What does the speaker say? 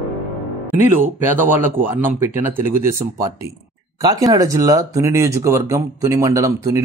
తునిలో పేదవాళ్లకు అన్నం పెట్టిన తెలుగుదేశం పార్టీ. కాకినాడ జిల్లా తుని నియోజకవర్గం తుని మండలం తుని.